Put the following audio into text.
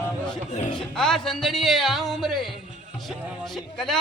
આ સંદણીએ આ ઉંમરે કદાચ.